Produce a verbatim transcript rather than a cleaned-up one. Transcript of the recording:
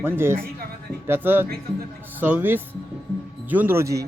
म्हणजेच त्याचं सव्वीस जून रोजी.